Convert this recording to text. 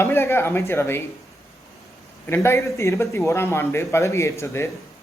தமிழக அமைச்சரவை 2021ஆம் ஆண்டு பதவியேற்றது.